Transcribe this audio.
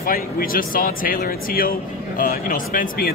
Fight we just saw Taylor and Teo, you know, Spence being